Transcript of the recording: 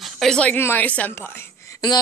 It's like my senpai. And then.